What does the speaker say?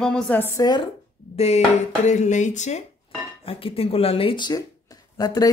Vamos a hacer de tres leche. Aquí tengo la leche. La tres.